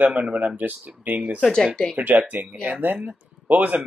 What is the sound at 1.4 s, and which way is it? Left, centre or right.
Speech, centre.